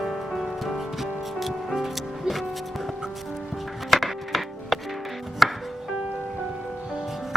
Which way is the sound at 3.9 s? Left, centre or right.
Centre.